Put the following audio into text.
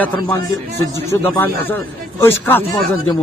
لیتھٕر منٛگنہِ، سُہ تہِ چھُ دَپان، ہسا أسۍ کَتھ منٛز دِمو؟